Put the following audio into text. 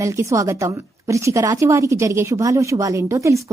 కి స్వాగతం. వృశ్చిక రాశి వారికి జరిగే శుభాలో శుభాలేంటో తెలుసుకుందాం.